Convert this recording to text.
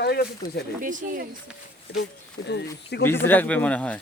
বীজ রাখবে মনে হয়।